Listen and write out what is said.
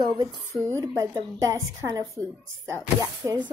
Go with food, but the best kind of food. So yeah, here's.